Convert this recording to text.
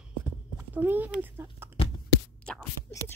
Let me unstuck. Yeah,